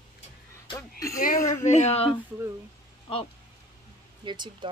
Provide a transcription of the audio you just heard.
Hair reveal. Flu. Oh, you're too dark.